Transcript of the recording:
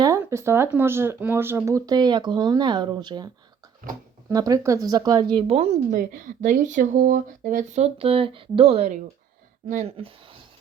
Пістолет може бути як головне оружие. Наприклад, в закладі бомби дають всього 900 доларів.